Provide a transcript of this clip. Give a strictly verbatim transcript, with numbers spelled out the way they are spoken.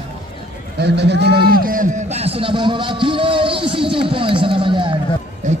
And number two, Ikel. Pass to number four, Aquino. Easy two points na naman yan.